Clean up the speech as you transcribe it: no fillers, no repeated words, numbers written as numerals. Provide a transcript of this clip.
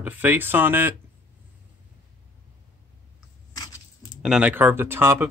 The face on it. And then I carved the top of